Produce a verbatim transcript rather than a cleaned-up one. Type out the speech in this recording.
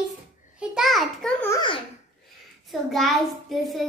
Hey Dad, come on. So guys, this is.